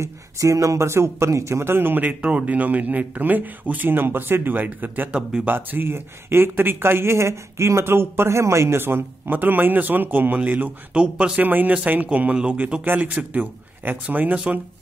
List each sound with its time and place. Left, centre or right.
0.0 s speech: right
2.2 s speech: centre
5.1 s speech: centre
5.5 s speech: right
14.3 s speech: centre